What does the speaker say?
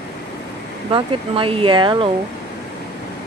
Bakit may yellow?